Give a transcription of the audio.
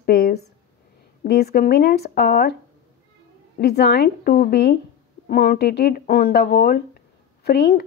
Space. These cabinets are designed to be mounted on the wall, freeing